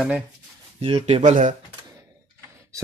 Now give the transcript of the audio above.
मैंने ये जो टेबल है।